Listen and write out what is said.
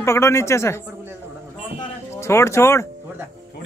पकड़ो नीचे से, छोड़ छोड़।